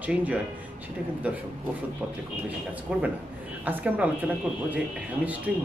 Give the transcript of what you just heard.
Change হয়, সেটা কিন্তু দর্শক ওষুধপত্রে খুব বেশি কাজ করবে না। আজকে আমরা আলোচনা করব যে হ্যামস্ট্রিং।